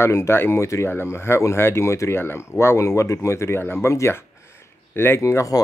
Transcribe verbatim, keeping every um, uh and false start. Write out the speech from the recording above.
Daalun daa im mooy tur yàlla am, haun haadi mooy tur yàlla am, waawun waddut mooy tur yàlla am, ba mu jeex. Léegi nga xool.